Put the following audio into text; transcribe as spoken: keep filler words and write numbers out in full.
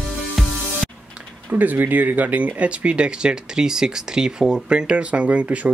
Today's video regarding H P DeskJet three six three four printer. So I'm going to show